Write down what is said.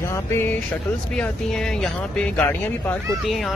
यहाँ पे शटल्स भी आती हैं, यहाँ पे गाड़ियाँ भी पार्क होती हैं। यहाँ।